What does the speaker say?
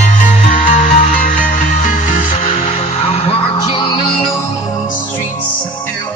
I'm walking alone, the streets are empty.